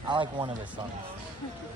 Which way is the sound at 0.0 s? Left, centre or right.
Centre.